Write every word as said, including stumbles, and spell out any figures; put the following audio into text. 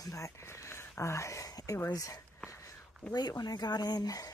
But uh, it was late when I got in.